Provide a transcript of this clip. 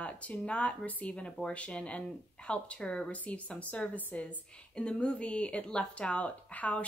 to not receive an abortion and helped her receive some services, in the movie it left out how